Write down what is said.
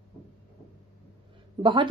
बहुत।